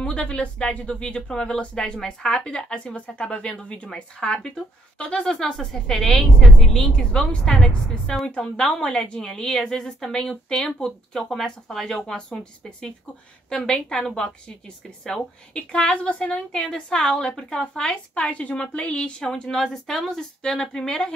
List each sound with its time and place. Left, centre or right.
0.0 s a woman's voice: left
11.1 s speech: centre
12.3 s a woman's voice: left
16.5 s speech: centre
18.1 s a woman's voice: left